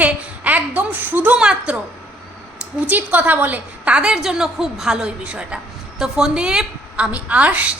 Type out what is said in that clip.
একদম শুধুমাত্র উচিত কথা বলে, তাদের জন্য খুব ভালো এই বিষয়টা। তো ফন্দীপ, আমি আসছি।